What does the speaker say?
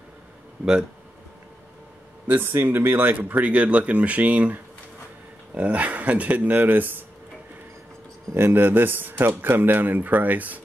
But this seemed to be like a pretty good looking machine. I did notice, and this helped come down in price.